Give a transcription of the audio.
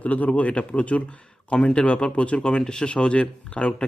তুলে ধরবো। এটা প্রচুর কমেন্টের ব্যাপার, প্রচুর কমেন্ট এসে সহজে কারোটা।